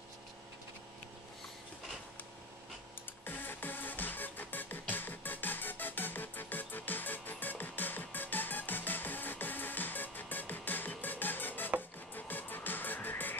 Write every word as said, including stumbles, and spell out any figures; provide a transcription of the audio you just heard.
(no speech)